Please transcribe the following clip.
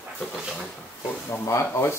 Ich glaub, das gar nicht. Oh, nochmal aus.